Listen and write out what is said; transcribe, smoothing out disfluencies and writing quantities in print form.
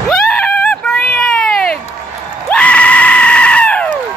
Woo, Brian! Woo!